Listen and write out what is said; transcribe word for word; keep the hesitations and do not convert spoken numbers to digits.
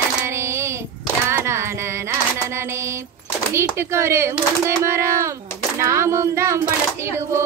வீட்டுக்கு ஒரு முருங்கை மரம் நாமும் தான் வளர்த்திடுவோம்.